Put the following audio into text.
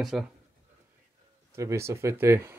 Însă trebuie să fete.